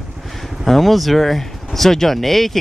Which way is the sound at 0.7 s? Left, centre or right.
Centre.